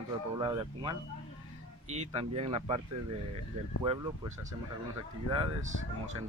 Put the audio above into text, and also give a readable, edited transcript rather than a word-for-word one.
Del poblado de Akumal, y también en la parte del pueblo pues hacemos algunas actividades como